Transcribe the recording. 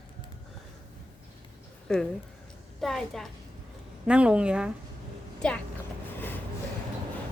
เออ ได้จ้ะ นั่งลงอยู่คะ จ้ะ